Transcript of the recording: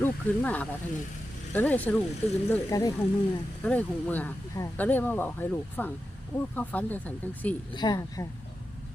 ลุกขึ้นมาบัดนี้ก็เลยสะดุ้งตื่นเลย ก็เลยหูเมือ ก็เลยหูเมื่อ ค่ะ ก็เลยมาบอกให้ลูกฟังโอ้เขาฝันจังสันจังสี่ ค่ะค่ะ